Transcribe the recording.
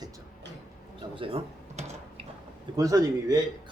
됐죠. 네. 자, 보세요. 권사님이 왜